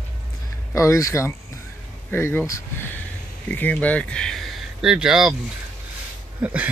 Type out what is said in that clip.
Oh, he's gone. There he goes. He came back. Great job.